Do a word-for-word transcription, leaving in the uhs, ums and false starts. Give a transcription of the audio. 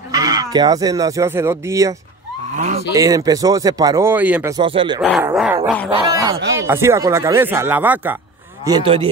Que hace, nació hace dos días. Sí. Eh, empezó, se paró y empezó a hacerle. Así va con la cabeza, la vaca. Y entonces dije,